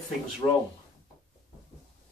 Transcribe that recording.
Things wrong.